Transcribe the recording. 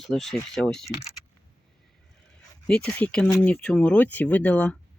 Лишився ось він. Дивіться, скільки вона мені в цьому році видала.